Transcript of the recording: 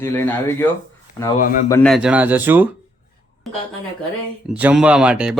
લઈને આવી ગયો અને હવે અમે બંને જણા જશું કાકાના ઘરે જમવા માટે.